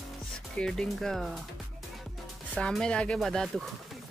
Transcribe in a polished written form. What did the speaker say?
Skating का सामने जाके बता तू।